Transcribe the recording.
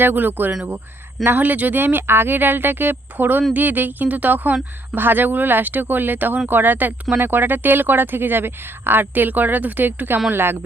ভাজাগুলো করে নেব। না হলে যদি আমি আগে ডালটাকে ফোড়ন দিয়ে দিই, কিন্তু তখন ভাজাগুলো লাস্টে করলে তখন কড়াটা তেল কড়া থেকে যাবে, আর তেল কড়াটা ধুতে একটু কেমন লাগবে।